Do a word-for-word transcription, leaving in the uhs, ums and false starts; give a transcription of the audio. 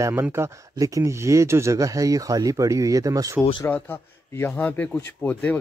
Lemon का, लेकिन ये जो जगह है ये खाली पड़ी हुई है। तो मैं सोच रहा था यहाँ पे कुछ पौधे।